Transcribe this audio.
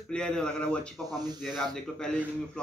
Player है और अगर वो अच्छी परफॉर्मेंस दे रहा है, आप देख लो पहले इनिंग में।